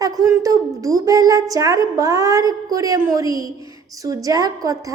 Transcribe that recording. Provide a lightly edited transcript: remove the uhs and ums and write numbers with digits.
এখন তো দুবেলা চারবার করে মরি। সোজা কথা।